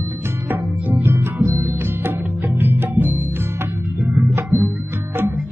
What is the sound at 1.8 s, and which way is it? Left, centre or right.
Music, right.